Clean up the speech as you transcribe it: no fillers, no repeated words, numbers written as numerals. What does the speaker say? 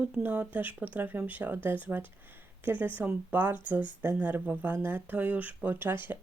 Trudno też potrafią się odezwać. Kiedy są bardzo zdenerwowane, to już po czasie.